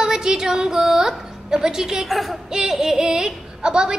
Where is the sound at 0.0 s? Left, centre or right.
Centre.